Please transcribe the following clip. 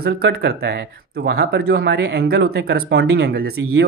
Cut करता है, तो वहाँ पर जो हमारे एंगल होते हैं करस्पॉन्डिंग एंगल, जैसे ये।